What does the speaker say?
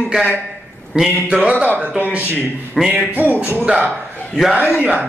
该你得到的东西，你付出的远远。